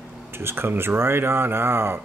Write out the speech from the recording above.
Just comes right on out.